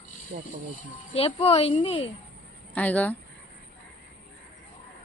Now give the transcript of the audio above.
ఏ పోయింది? అదిగో.